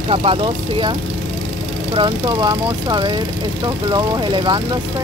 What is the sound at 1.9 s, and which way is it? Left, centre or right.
Speech, centre.